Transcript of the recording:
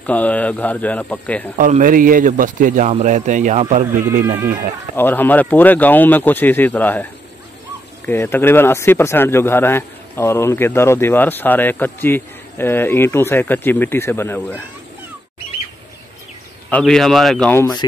घर जो है ना पक्के हैं। और मेरी ये जो बस्ती है जहाँ हम रहते हैं यहाँ पर बिजली नहीं है। और हमारे पूरे गांव में कुछ इसी तरह है कि तकरीबन 80% जो घर हैं और उनके दरो दीवार सारे कच्ची ईंटों से, कच्ची मिट्टी से बने हुए हैं। अभी हमारे गांव में।